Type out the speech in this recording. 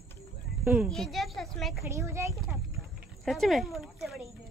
ये जब सच में खड़ी हो जाएगी तब। सच में? मुझसे बड़ी।